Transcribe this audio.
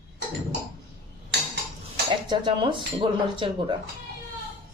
1 চা চামচ গোলমরিচের গুঁড়া।